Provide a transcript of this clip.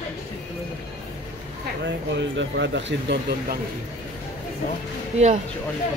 Try all the products in Don Don Donki. No? Yeah. It's only.